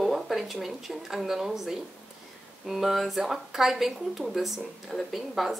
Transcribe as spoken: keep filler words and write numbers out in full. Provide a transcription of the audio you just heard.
Aparentemente, ainda não usei. Mas ela cai bem com tudo, assim. Ela é bem básica.